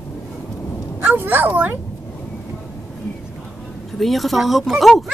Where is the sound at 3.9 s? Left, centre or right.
Centre.